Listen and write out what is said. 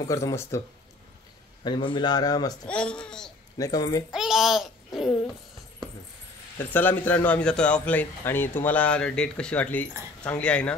करतो मस्त आणि मम्मीला आराम असतो, नाही का मम्मी? तर चला मित्रांनो, आम्ही जातोय ऑफलाईन. आणि तुम्हाला डेट कशी वाटली, चांगली आहे ना?